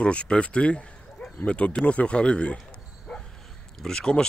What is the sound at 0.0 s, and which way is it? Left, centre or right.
Speech, left.